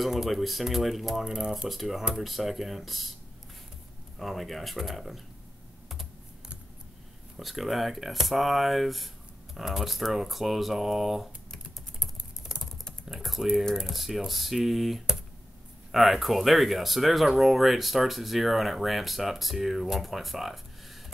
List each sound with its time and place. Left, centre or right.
0.0 s speech: centre
4.2 s speech: centre
7.3 s speech: centre
12.5 s typing: centre
13.1 s speech: centre